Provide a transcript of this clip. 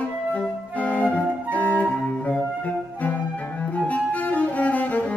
(no speech)